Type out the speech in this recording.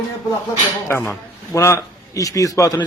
Plaklar yapamaz. Tamam. Buna hiçbir ispatınız